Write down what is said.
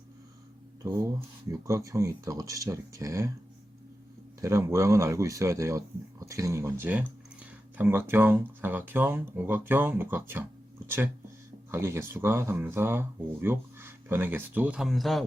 또 육각형이 있다고 치자. 이렇게. 대략 모양은 알고 있어야 돼요. 어떻게 생긴 건지. 삼각형, 사각형, 오각형, 육각형. 그치? 각의 개수가 3, 4, 5, 6, 변의 개수도 3, 4,